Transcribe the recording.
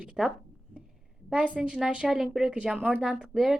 Kitap. Ben sizin için aşağı link bırakacağım. Oradan tıklayarak